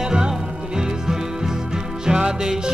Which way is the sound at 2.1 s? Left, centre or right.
Right.